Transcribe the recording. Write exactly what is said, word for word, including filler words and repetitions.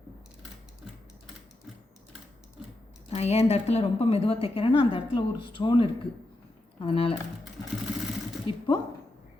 நான் ஏன் இந்த இடத்துல ரொம்ப மெதுவாக தைக்கிறேன்னா அந்த இடத்துல ஒரு ஸ்டோன் இருக்குது, அதனால். இப்போது.